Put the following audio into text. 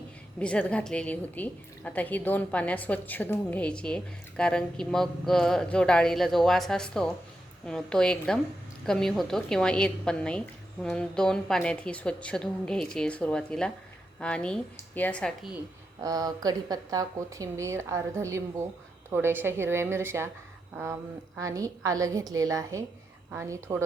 भिजत घातलेली होती. आता ही दोन पाण्यात स्वच्छ धुवून घ्यायची आहे, कारण की मग जो डाळीला जो वास असतो तो एकदम कमी होतो किंवा येत पण नाही. म्हणून दोन पाण्यात ही स्वच्छ धुवून घ्यायची आहे सुरुवातीला. आणि यासाठी कढीपत्ता, कोथिंबीर, अर्ध लिंबू, थोड्याशा हिरव्या मिरच्या आणि आलं घेतलेलं आहे आणि थोडं.